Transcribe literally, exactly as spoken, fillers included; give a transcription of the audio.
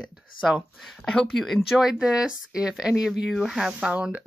So I hope you enjoyed this. If any of you have found